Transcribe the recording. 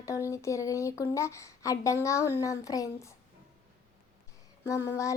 ఆటోల్ని తిరగనీయకుండా అడ్డంగా ఉన్నాం ఫ్రెండ్స్. మా అమ్మ వాళ్ళు.